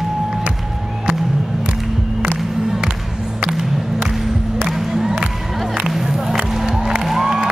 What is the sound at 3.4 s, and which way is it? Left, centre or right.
Music, centre.